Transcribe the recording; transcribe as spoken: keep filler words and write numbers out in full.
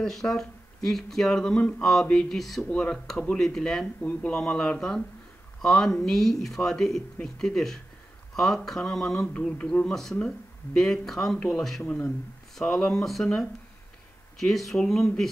Arkadaşlar, ilk yardımın A B C'si olarak kabul edilen uygulamalardan A neyi ifade etmektedir? A. Kanamanın durdurulmasını, B. Kan dolaşımının sağlanmasını, C. Solunum